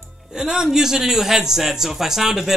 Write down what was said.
And I'm using a new headset, so if I sound a bit